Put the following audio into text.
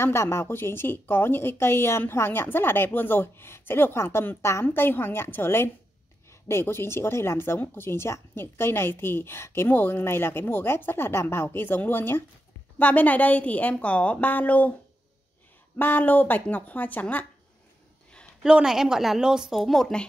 Đảm bảo cô chú anh chị có những cái cây hoàng nhạn rất là đẹp luôn rồi. Sẽ được khoảng tầm 8 cây hoàng nhạn trở lên để cô chú anh chị có thể làm giống cô chú anh chị ạ. Những cây này thì cái mùa này là cái mùa ghép rất là đảm bảo cây giống luôn nhé. Và bên này đây thì em có 3 lô. 3 lô bạch ngọc hoa trắng ạ. Lô này em gọi là lô số 1 này.